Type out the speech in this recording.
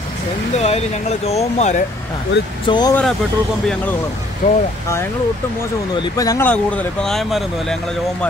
എന്തായാലും ഞങ്ങൾ ചോവന്മാര് ഒരു ചോവര പെട്രോൾ പമ്പ് ഞങ്ങൾ തുടങ്ങും. ഞങ്ങൾ ഒട്ടും മോശമൊന്നുമല്ല. ഇപ്പൊ ഞങ്ങളാ കൂടുതൽ, ഇപ്പൊ നായന്മാരൊന്നുമല്ല, ഞങ്ങളെ ചോവന്മാർ.